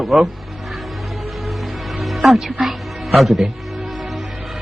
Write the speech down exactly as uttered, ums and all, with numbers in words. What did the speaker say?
આવજો ભાઈ. આવજો બેન.